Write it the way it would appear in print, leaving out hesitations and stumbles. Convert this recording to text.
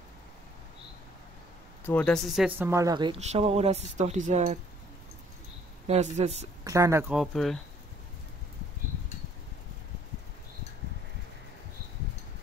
So, das ist jetzt normaler Regenschauer oder das ist doch dieser... Ja, das ist jetzt kleiner Graupel.